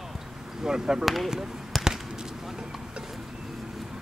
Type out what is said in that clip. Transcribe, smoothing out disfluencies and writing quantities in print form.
You want to pepper a little bit, Nick?